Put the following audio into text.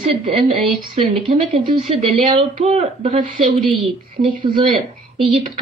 Yesselmek, am akken tusa-d à l'aéroport, dɣa tessawel-iyi-d. Tenna-k teẓriḍ, i yi-d.